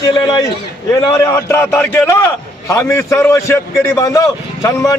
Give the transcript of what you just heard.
दिले नाही. येणाऱ्या 18 तारखेला आम्ही सर्व शेतकरी बांधव सन्मान.